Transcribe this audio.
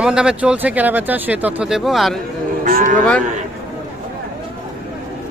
কেমন দামে চলছে কেনা বেচা সে তথ্য দেব। আর শুক্রবার।